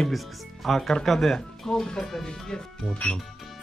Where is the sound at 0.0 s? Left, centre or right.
Centre.